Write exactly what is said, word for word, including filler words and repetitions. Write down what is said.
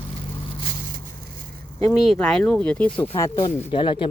ยังมีอีกหลายลูกอยู่ที่สุกคาต้น เดี๋ยวเราจะ